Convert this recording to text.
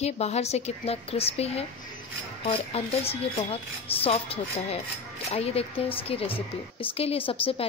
ये बाहर से कितना क्रिस्पी है और अंदर से ये बहुत सॉफ्ट होता है। तो आइए देखते हैं इसकी रेसिपी। इसके लिए सबसे पहले